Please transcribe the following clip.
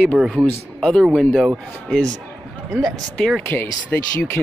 Neighbor whose other window is in that staircase that you can.